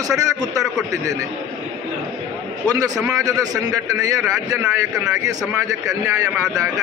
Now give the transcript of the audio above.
ಸರಿ ಅದಕ್ಕೆ ಉತ್ತರ ಕೊಟ್ಟಿದ್ದೇನೆ. ಒಂದು ಸಮಾಜದ ಸಂಘಟನೆಯ ರಾಜ್ಯ ನಾಯಕನಾಗಿ ಸಮಾಜಕ್ಕೆ ಅನ್ಯಾಯವಾದಾಗ.